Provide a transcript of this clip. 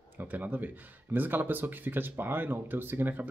Não tem nada a ver. Mesmo aquela pessoa que fica tipo, ai não, teu signo é